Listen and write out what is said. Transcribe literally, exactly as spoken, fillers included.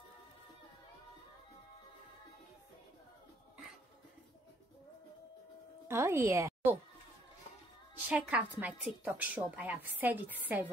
Oh yeah. Oh, check out my TikTok shop. I have said it several.